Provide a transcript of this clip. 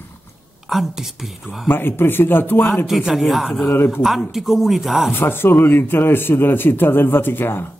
Antispirituale. Ma il attuale presidente della Repubblica anticomunitario. Fa solo gli interessi della città del Vaticano.